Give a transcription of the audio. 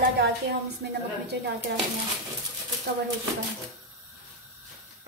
डाल के हम इसमें नमक मिर्च डाल के रखते हैं। ये कवर हो चुका है।